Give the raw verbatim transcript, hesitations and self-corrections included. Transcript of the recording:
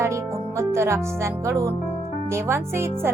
उन्मत्त राक्षसांकडून देवांसहित.